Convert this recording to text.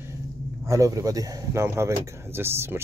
Hello everybody, now I'm having this.